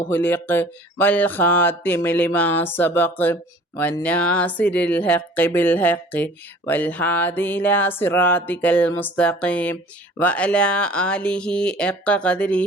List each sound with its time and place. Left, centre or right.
0.0 s speech: centre